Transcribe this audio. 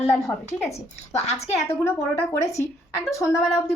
লাল হবে, ঠিক আছে। তো আজকে এতগুলো পরোটা করেছি, একদম সন্ধ্যাবেলা অবধি।